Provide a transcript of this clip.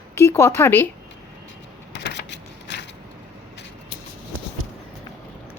কি কথা রে!